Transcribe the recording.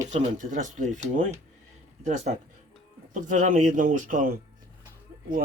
Instrumenty. Teraz tutaj filmuj. I teraz tak. Podważamy jedną łyżką.